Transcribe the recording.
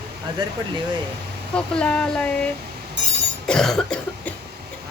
आजारी पडली होय. खोकला आलाय.